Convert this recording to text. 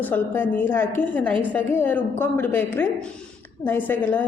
ಸ್ವಲ್ಪ ನೀರು ಹಾಕಿ ನೈಸಾಗಿ ರುಬ್ಕೊಂಬಿಡ್ಬೇಕ್ರಿ. ನೈಸಾಗೆಲ್ಲ.